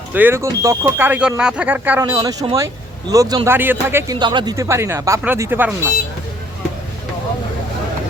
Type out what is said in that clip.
তো এরকম দক্ষ কারিগর না থাকার কারণে অনেক সময় লোকজন দাঁড়িয়ে থাকে, কিন্তু আমরা দিতে পারি না বা আপনারা দিতে পারেন না।